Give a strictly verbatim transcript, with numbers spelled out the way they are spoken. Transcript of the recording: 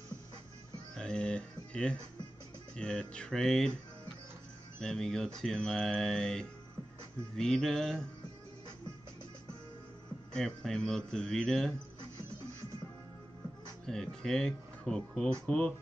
Uh, yeah, yeah, trade. Let me go to my Vita. Airplane mode to Vita. Okay, cool, cool, cool.